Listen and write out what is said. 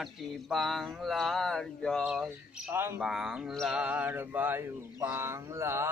মাটি, বাংলার জল, বাংলার বায়ু, বাংলা।